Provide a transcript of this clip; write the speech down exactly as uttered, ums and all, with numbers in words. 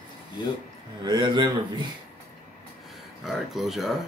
Yep. They'll never be. All right, close your eyes.